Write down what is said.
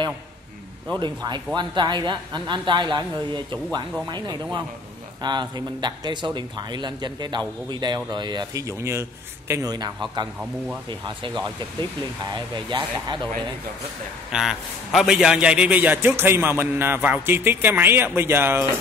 Số điện thoại của anh trai đó, anh trai là người chủ quản của máy này đúng không? Thì mình đặt cái số điện thoại lên trên cái đầu của video rồi, thí dụ như cái người nào họ cần họ mua thì họ sẽ gọi trực tiếp liên hệ về giá cả đồ để. Rất đẹp. Thôi bây giờ vậy đi, bây giờ trước khi mà mình vào chi tiết cái máy á, bây giờ.